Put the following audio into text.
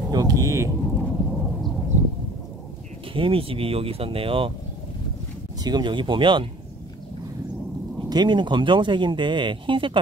여기 개미집이 여기 있었네요. 지금 여기 보면 개미는 검정색인데 흰 색깔.